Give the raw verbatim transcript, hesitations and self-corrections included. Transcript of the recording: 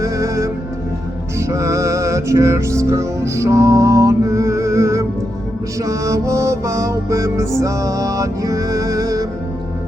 Przecież skruszony żałowałbym za nim.